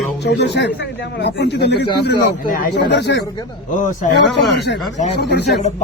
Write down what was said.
चौधरी साहेब, आपण तिथे लगेच पिंजरे लावू. चौधरी साहेब. हो साहेब. चौधरी साहेब, चौधरी साहेब. तुमच्याकडे.